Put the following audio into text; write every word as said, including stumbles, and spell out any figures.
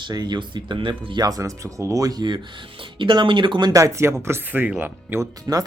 Її освіта не пов'язана з психологією. І дала мені рекомендації, я попросила. І от у нас.